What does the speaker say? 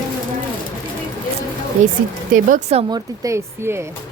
AC ते बघ समोर, तिथे एसी आहे.